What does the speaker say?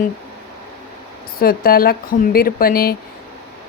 स्वतःला खंबीरपणे.